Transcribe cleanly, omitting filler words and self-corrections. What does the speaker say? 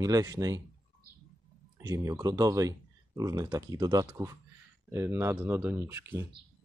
Leśnej, ziemi ogrodowej, różnych takich dodatków na dno doniczki.